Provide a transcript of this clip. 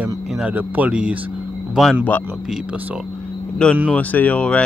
Dem inna di police van back, my people. So yuh done know seh, yo, right.